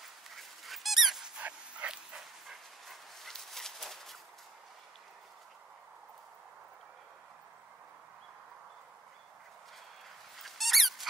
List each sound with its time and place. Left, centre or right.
0.4 s dog: centre
1.4 s dog: centre
2.1 s dog: centre
10.3 s a sound: centre